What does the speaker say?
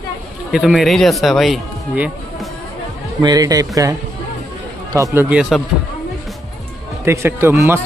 ये तो मेरे ही जैसा है भाई, ये मेरे टाइप का है। तो आप लोग ये सब देख सकते हो, मस्त।